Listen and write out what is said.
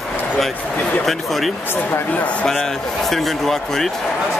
Like 2014, but I'm still going to work for it.